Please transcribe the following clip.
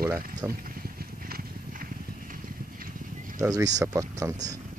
Láttam. De az visszapattant.